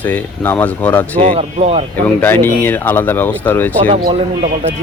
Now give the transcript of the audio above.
নামাজ ঘর আছে এবং ডাইনিং এর আলাদা ব্যবস্থা রয়েছে। কথা বলেন উল্টাপাল্টা।